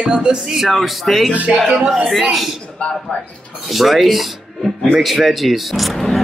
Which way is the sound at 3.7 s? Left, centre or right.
Centre.